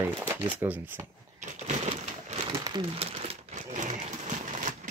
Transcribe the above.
He just goes insane.